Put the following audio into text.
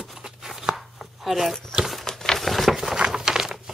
Här är.